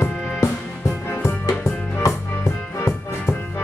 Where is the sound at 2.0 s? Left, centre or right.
Left.